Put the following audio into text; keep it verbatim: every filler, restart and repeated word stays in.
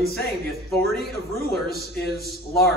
He's saying the authority of rulers is large.